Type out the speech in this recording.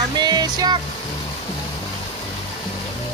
Misyak.